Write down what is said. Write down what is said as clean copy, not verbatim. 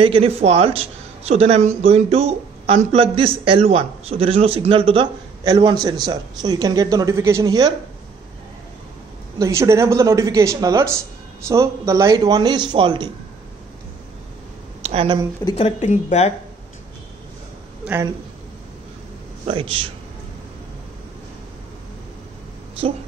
Make any fault. So then I'm going to unplug this L1. So there is no signal to the L1 sensor. So you can get the notification here. You should enable the notification alerts. So the light 1 is faulty, and I'm reconnecting back and right. So